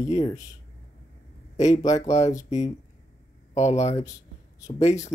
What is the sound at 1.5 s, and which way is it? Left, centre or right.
Speech, left.